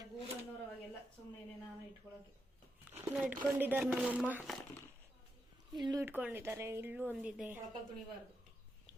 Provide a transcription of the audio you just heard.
ಗೂಡು ಅನ್ನೋರು ಅವಾಗೆಲ್ಲ ಸುಮ್ಮನೆ ನಾನು ಇಟ್ಕೊಳಕ್ಕೆ. ಇಟ್ಕೊಂಡಿದ್ದಾರೆ ನಮ್ಮಮ್ಮ. ಇಲ್ಲೂ ಇಟ್ಕೊಂಡಿದ್ದಾರೆ, ಇಲ್ಲೂ ಒಂದಿದೆ. ಕೊಳಕಲ್ ತುಣಿಬಾರ್ದು.